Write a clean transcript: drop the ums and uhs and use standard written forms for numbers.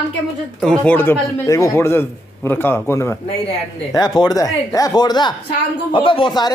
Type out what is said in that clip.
के मुझे वो फोड़ दे, एक वो फोड़ दे रखा कोने में। नहीं रहने दे। ए फोड़ दे, ए फोड़ दे। शाम को। अबे बहुत सारे।